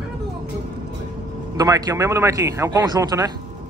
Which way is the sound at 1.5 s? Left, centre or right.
Centre.